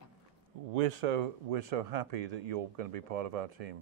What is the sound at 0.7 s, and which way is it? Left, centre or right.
Speech, right.